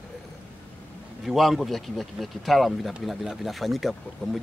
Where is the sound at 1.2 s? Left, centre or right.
Centre.